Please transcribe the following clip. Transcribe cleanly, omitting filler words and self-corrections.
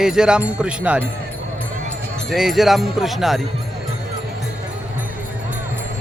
Jai Jai Ram Krishna Hari, Jai Jai Ram Krishna Hari.